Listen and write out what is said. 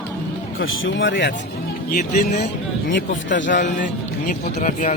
Kościół Mariacki. Jedyny, niepowtarzalny, niepodrabialny.